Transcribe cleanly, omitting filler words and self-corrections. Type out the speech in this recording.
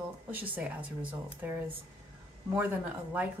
Let's just say as a result, there is more than a likely.